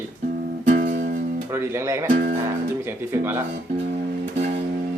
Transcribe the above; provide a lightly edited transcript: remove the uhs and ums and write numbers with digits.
พอเราดีดแรงๆเนี่ยมันจะมีเสียงตีเฟดมาแล้ว